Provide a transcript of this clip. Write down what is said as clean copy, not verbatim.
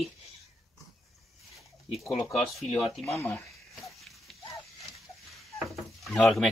E colocar os filhotes em mamar. Olha como é.